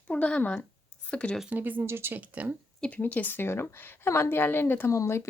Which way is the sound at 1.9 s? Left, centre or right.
Right.